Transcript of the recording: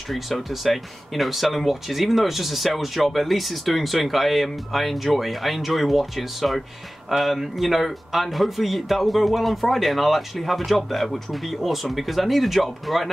So to say, you know, selling watches, even though it's just a sales job, at least it's doing something I enjoy. I enjoy watches, so you know, and hopefully that will go well on Friday and I'll actually have a job there, which will be awesome because I need a job right now.